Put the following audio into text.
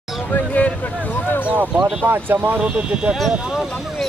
بَتہٕ پانٛژھ ژےٚ ما روٚٹُتھ تہِ۔